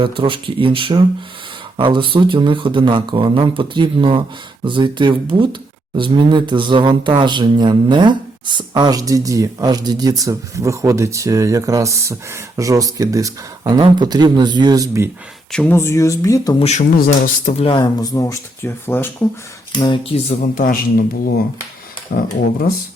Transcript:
Трошки іншою, але суть у них одинакова. Нам потрібно зайти в boot, змінити завантаження не з HDD, HDD — це виходить якраз жорсткий диск, а нам потрібно з USB. Чому з USB? Тому що ми зараз вставляємо знову ж таки флешку, на якій завантажено було образ.